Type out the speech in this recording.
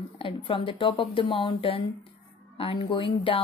And from the top of the mountain and going down.